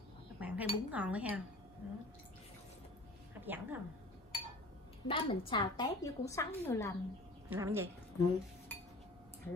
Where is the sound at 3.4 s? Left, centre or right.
Centre.